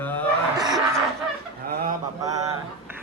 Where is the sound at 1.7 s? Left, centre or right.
Right.